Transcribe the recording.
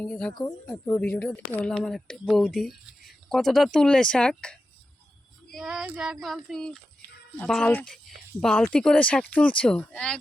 সঙ্গে থাকো আর পুরো ভিডিওটা। এটা হলো আমার একটা বৌদি। কতটা তুললে শাক? বালতি বালতি করে শাক তুলছো?